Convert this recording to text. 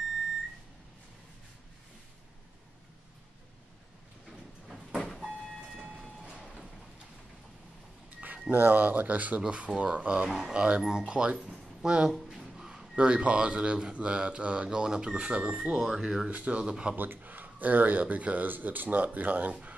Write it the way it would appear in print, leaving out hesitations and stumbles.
Now, like I said before, I'm quite, well, very positive that going up to the 7th floor here is still the public area because it's not behind